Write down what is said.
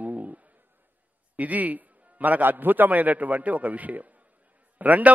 ఇది మనకు అద్భుతమైనటువంటి ఒక విషయం. రెండవ